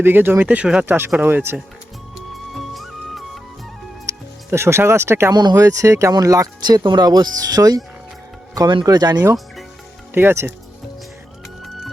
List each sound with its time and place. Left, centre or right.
0.0 s speech: right
0.3 s speech: centre
0.9 s speech: right
2.1 s music: centre
4.1 s music: right
4.5 s speech: right
5.3 s speech: right
5.5 s speech: right
6.7 s speech: right
10.2 s speech: right